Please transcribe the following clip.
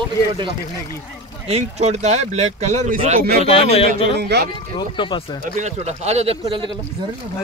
Ink छोड़ता है black colour, इसको मैं पानी में छोड़ूंगा। ऑक्टोपस है। अभी ना छोड़ा, आ जाओ देखो जल्दी करो।